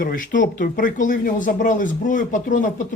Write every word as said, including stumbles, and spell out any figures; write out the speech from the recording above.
Тобто, при коли в нього забрали зброю, Патронов Петро.